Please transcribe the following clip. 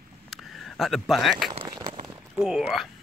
At the back, oh,